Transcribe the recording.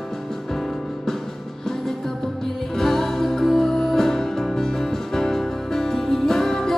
Hanya kau pemilik hatiku. Tiada.